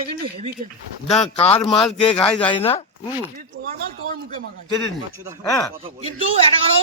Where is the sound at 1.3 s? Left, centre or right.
Centre.